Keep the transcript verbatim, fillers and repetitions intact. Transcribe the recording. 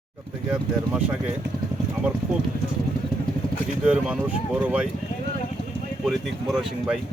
থেকে দেড় মাস আগে আমার খুব হৃদয়ের মানুষ বড় ভাই পরিতিক মোরাসিং ভাই।